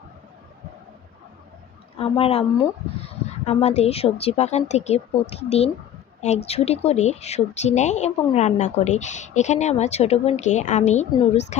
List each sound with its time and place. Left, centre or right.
2.0 s speech: left